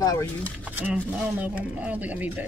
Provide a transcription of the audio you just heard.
How are you? I don't know if I don't think I'm eating that.